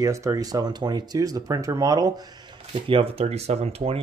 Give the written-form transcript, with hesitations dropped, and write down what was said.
CS3722 is the printer model. If you have a 3720,